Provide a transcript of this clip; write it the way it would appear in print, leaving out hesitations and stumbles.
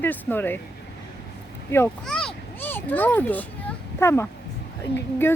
Bilirsin orayı. Yok. Ne oldu? Tamam. Göz.